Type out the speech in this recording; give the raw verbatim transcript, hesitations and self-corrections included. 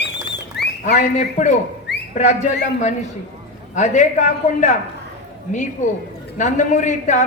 ఆయన ఎప్పుడు ప్రజల మనిషి. అదే కాకుండా మీకు నందమూరి.